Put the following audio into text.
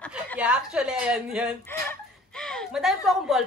Yeah, actually, ayan yun. Madami po akong ball.